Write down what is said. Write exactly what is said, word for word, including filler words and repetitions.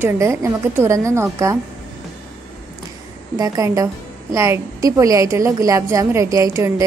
നമുക്ക് തുറന്ന് നോക്കാം. ഇതാ കണ്ടോ, നല്ല അടിപൊളിയായിട്ടുള്ള ഗുലാബ് ജാമുൻ റെഡി ആയിട്ടുണ്ട്.